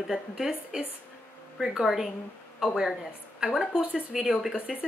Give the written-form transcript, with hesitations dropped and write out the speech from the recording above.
That this is regarding awareness. I want to post this video because this